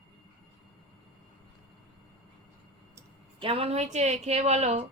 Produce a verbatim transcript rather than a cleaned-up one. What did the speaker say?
কেমন হয়েছে খেয়ে বলো।